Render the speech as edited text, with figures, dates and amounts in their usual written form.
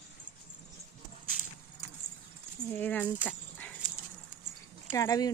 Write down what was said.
ఇదంతా ఇటు అడవి.